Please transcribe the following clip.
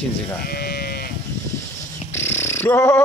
Chinzikana.